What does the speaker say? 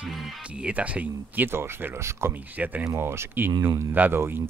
Inquietas e inquietos de los cómics, ya tenemos inundado.